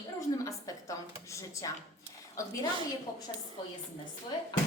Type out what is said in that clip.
Różnym aspektom życia. Odbieramy je poprzez swoje zmysły, a